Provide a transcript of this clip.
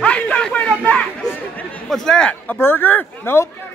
I said win a match! What's that? A burger? Nope.